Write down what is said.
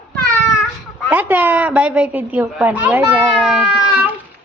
Tata, bye bye કહી દો પપ્પાને, બાય બાય.